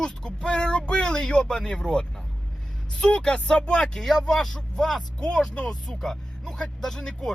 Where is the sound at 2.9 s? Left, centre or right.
Left.